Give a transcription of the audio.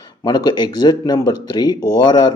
మనకు exit number 3 ORR.